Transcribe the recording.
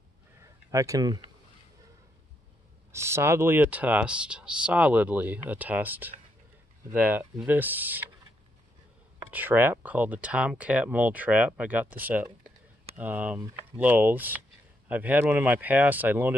I can solidly attest that this trap called the Tomcat Moletrap, I got this at Lowe's. I've had one in my past. I loaned